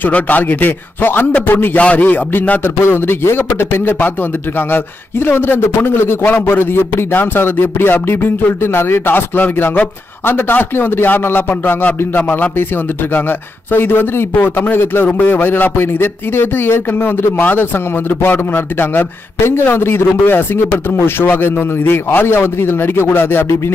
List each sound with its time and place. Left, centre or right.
0.0 s a man's voice: left
13.7 s a man's voice: left